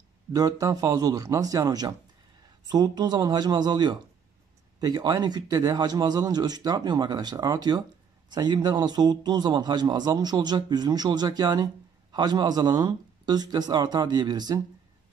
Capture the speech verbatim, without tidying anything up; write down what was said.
dörtten fazla olur. Nasıl yani hocam? Soğuttuğun zaman hacmi azalıyor. Peki aynı kütlede hacmi azalınca öz kütle artmıyor mu arkadaşlar? Artıyor. Sen yirmiden ona soğuttuğun zaman hacmi azalmış olacak, büzülmüş olacak yani. Hacmi azalanın öz kütlesi artar diyebilirsin.